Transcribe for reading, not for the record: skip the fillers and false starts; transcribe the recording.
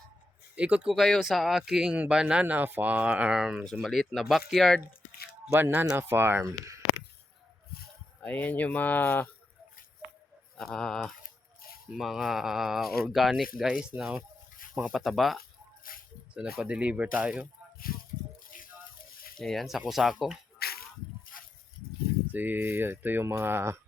Ikot ko kayo sa aking banana farm. So maliit na backyard banana farm. Ayan yung mga organic guys na mga pataba. So nagpa-deliver tayo. Ayan, sako-sako. So ito yung mga